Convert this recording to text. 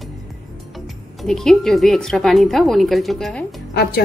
देखिए जो भी एक्स्ट्रा पानी था वो निकल चुका है। आप चाहें।